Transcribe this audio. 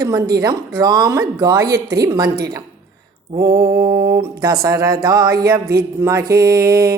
மந்திரம் ராம காயத்ரி மந்திரம். ஓம் தசரதாய வித்மகே.